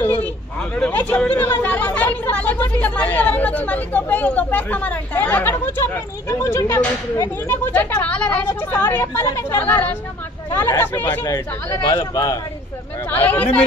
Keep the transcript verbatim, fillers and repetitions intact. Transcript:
మేము ఎక్కడ కూర్చోం, మేము ఈటే కూర్చుంటాం, మేము ఈటే కూర్చుంటాం. ఆయన వచ్చి సారీ చెప్పాలి, మేము జరగాలి. చాలా తప్పు చేసిండు. బాధ.